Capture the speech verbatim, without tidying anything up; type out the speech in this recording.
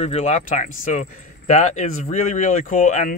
Your lap times. So that is really, really cool. And